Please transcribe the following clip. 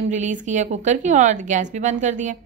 Release की है cooker की और गैस भी बंद कर दी है।